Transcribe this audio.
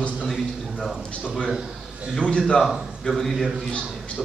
Восстановить Вриндаван, чтобы люди там говорили о Кришне, чтобы